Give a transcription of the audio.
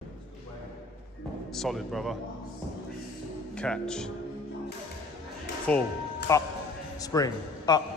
Solid, brother. Catch. Full, up, spring, up.